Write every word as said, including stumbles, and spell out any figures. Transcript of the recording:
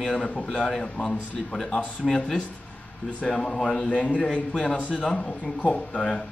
Mer och mer populär är att man slipar det asymmetriskt. Det vill säga man har en längre egg på ena sidan och en kortare.